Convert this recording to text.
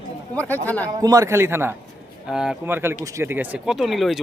কুমারখালী থানা। কুমারখালী থানা, কুমারখালী কুষ্টিয়া থেকে এসেছে। কত নিল এই?